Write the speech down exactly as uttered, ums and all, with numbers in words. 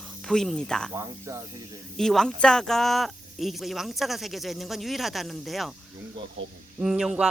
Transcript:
보입니다. 왕자 새겨져 있는 이 왕자가 이, 이 왕자가 새겨져 있는 건 유일하다는데요. 용과 거북. 음, 용과.